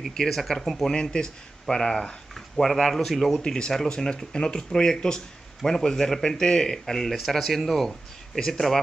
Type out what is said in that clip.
Que quiere sacar componentes para guardarlos y luego utilizarlos en otros proyectos. Bueno, pues de repente al estar haciendo ese trabajo.